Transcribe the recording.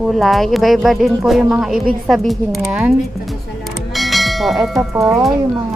Kulay. Iba-iba din po yung mga ibig sabihin niyan. So, ito po yung mga